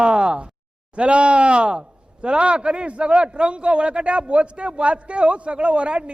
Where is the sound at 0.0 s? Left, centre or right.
Right.